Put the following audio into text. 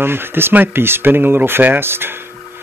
This might be spinning a little fast.